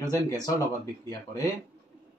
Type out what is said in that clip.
Hydrogen গেছৰ লগত বিক্ৰিয়া কৰে।